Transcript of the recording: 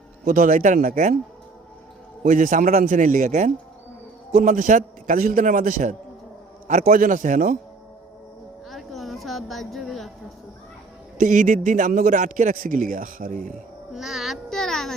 কোথাও যাইতারেন না কেন? ওই যে চামড়া টানছেন এর লিগা কেন? কোন মাদ্রাসাত? কাজী সুলতানের মাদ্রাসাত। আর কয়জন আছে হেন? আর কোন সব বাহ্য রাখতেছে। তো ঈদের দিন আপনার করে আটকে রাখছে কি লিগা? আরে না, আটকে।